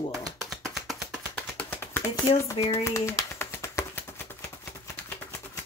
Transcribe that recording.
It feels very